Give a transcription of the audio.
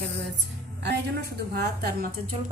রয়েছে। আর এই জন্য শুধু ভাত আর মাছের ঝোল।